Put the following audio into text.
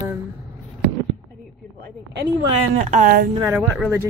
I think it's beautiful. I think anyone, no matter what religion